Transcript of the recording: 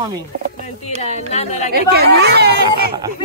Mentira, enano era que mire.